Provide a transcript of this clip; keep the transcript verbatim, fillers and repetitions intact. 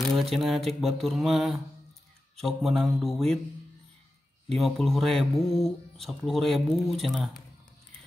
Cenah cek batur mah sok menang duit lima puluh ribu, sepuluh ribu cenah.